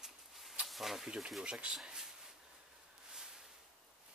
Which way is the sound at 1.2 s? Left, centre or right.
Centre.